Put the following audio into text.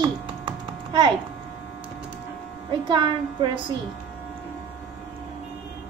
Hey, I can't press E.